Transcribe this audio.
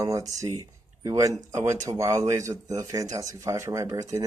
Let's see. I went to Wildways with the Fantastic Five for my birthday.